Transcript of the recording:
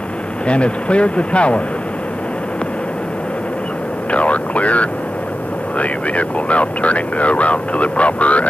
And it's cleared the tower. Tower clear. The vehicle now turning around to the proper